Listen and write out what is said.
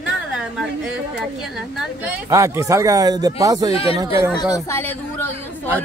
Nada, aquí en las nalgas. Ah, que salga de paso y que no quede montado. Sale duro de un solo.